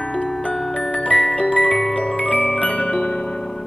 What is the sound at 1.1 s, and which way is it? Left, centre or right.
Music, left.